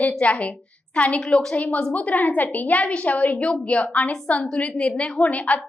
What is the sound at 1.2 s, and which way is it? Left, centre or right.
Speech, centre.